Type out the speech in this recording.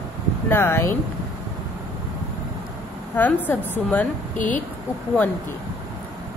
9. हम सब सुमन एक उपवन के।